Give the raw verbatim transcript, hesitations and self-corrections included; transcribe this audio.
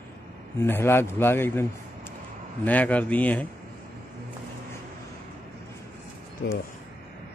नहला धुला के एकदम नया कर दिए हैं। तो।